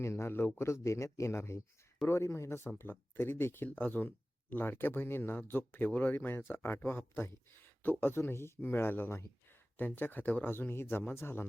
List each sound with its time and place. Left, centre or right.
0.0 s speech: left
0.6 s speech: left
2.6 s speech: left